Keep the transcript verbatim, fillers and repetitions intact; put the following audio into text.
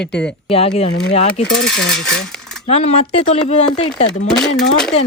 ಇಟ್ಟಿದೆ. ಆಗಿದೆ, ನಿಮಗೆ ಹಾಕಿ ತೋರಿಸ್ತೇನೆ. ಅದಕ್ಕೆ ನಾನು ಮತ್ತೆ ತೊಳಿಬೋದು ಅಂತ ಇಟ್ಟದ್ದು. ಮೊನ್ನೆ ನೋಡ್ತೇನೆ.